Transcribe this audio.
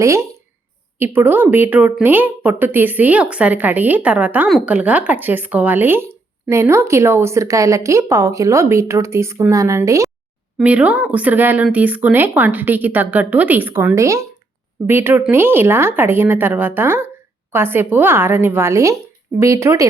ఇప్పుడు బీట్రూట్ని పొట్టు తీసి ఒకసారి కడిగి తర్వాత ముక్కలుగా కట్ చేసుకోవాలి. నేను కిలో ఉసిరికాయలకి పావు కిలో బీట్రూట్ తీసుకున్నానండి. మీరు ఉసిరికాయలను తీసుకునే క్వాంటిటీకి తగ్గట్టు తీసుకోండి. బీట్రూట్ని ఇలా కడిగిన తర్వాత కాసేపు ఆరనివ్వాలి. బీట్రూట్.